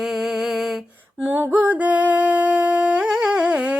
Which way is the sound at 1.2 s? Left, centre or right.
Right.